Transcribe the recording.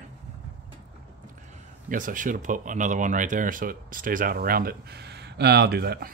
I guess I should have put another one right there so it stays out around it. I'll do that.